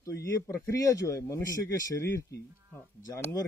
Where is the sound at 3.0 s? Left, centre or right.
Left.